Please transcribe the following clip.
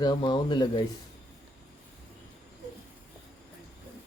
ആവുന്നില്ല ഗൈസ്.